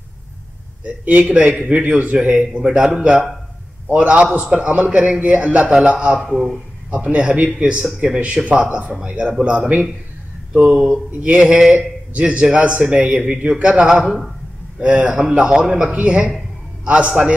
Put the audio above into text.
एक ना एक वीडियोस जो है वो मैं डालूंगा और आप उस पर अमल करेंगे, अल्लाह ताला आपको अपने हबीब के सदक़े में शिफा अता फरमाएगा रब्बुल आलमीन। तो ये है जिस जगह से मैं ये वीडियो कर रहा हूँ, हम लाहौर में मक्की हैं, आस्ताने।